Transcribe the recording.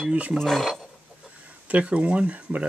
Use my thicker one, but